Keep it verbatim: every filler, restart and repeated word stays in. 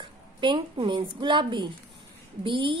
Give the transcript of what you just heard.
Pink means gulabi. B.